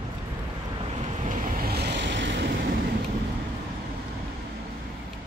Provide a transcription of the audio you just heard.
(no speech)